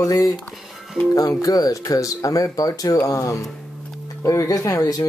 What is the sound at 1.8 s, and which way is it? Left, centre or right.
Speech, left.